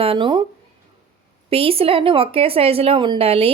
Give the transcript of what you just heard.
పీసులన్నీ ఒకే సైజులో ఉండాలి.